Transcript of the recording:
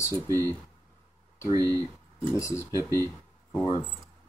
Mississippi, 3 Mississippi, 4.